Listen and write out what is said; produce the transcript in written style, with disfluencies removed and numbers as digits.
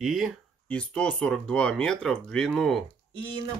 И 142 метра в длину. И на